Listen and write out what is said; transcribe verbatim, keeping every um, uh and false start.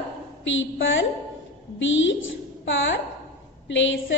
People, beach, park, places.